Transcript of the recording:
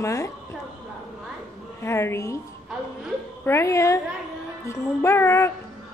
Hari Raya. Eid Mubarak.